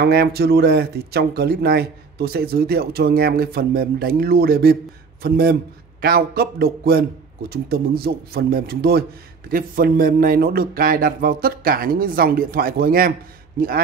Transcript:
Anh em chơi lô đề thì trong clip này tôi sẽ giới thiệu cho anh em cái phần mềm đánh lô đề bịp, phần mềm cao cấp độc quyền của trung tâm ứng dụng phần mềm chúng tôi. Thì cái phần mềm này nó được cài đặt vào tất cả những cái dòng điện thoại của anh em như.